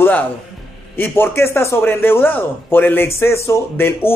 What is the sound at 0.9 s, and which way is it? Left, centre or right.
Speech, left.